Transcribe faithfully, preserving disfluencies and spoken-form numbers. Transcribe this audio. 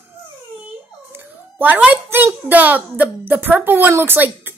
Why do I think the, the, the purple one looks like